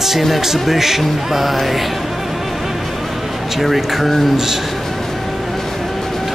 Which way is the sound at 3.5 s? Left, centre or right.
Centre.